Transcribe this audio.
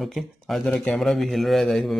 Okay, आज ज़रा camera भी हिल रहा है।